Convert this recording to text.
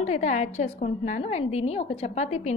అయితే యాడ్ చేసుకుంటున్నాను. అండ్ దీన్ని ఒక చపాతీ పిండి.